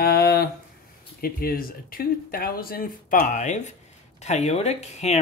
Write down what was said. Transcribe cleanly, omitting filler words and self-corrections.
It is a 2005 Toyota Camry.